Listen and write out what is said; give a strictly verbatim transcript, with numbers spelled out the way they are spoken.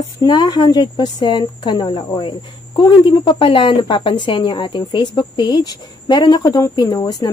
Na one hundred percent canola oil. Kung hindi mo pa pala napapansin yung ating Facebook page, meron ako dong pinost na